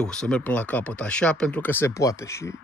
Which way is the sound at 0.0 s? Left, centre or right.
Centre.